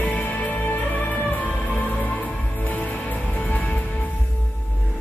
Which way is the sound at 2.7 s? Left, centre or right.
Left.